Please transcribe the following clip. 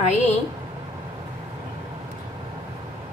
Ahí.